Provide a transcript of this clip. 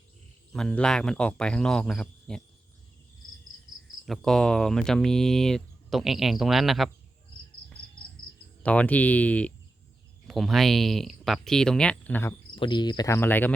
มันรากมันออกไปข้างนอกนะครับ เนี่ย แล้วก็มันจะมีตรงแอ่งๆตรงนั้นนะครับ ตอนที่ ผมให้ปรับที่ตรงเนี้ยนะครับ พอดีไปทำอะไรก็ไม่